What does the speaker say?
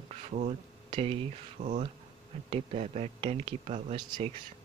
434 multiply by 10 की power 6।